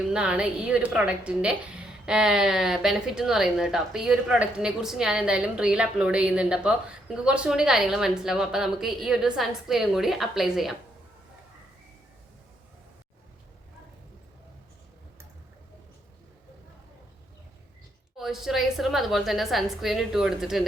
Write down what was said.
എന്നാണ് ഈ ഒരു പ്രൊഡക്റ്റിന്റെ ബെനിഫിറ്റ് എന്ന് പറയുന്നത് കേട്ടോ. അപ്പോൾ ഈ ഒരു പ്രൊഡക്റ്റിനെ കുറിച്ച് ഞാൻ എന്തായാലും റീൽ അപ്ലോഡ് ചെയ്യുന്നുണ്ട്. അപ്പോൾ നിങ്ങൾക്ക് കുറച്ചും കൂടി കാര്യങ്ങൾ മനസ്സിലാവും. അപ്പോൾ നമുക്ക് ഈ ഒരു സൺസ്ക്രീനും കൂടി അപ്ലൈ ചെയ്യാം. മോയ്സ്ചറൈസറും അതുപോലെ തന്നെ സൺസ്ക്രീനും ഇട്ട് കൊടുത്തിട്ടുണ്ട്.